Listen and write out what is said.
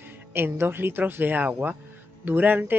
en 2 litros de agua durante